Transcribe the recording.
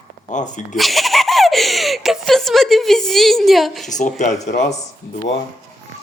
Офигеть. Капець, в мене везіння. Число 5. Раз, два.